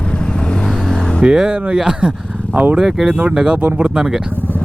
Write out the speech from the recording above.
ಏನು ಆ ಹುಡುಗ ಕೇಳಿದ್ ನೋಡಿ ನಗ ಬಂದ್ಬಿಡ್ತು ನನಗೆ.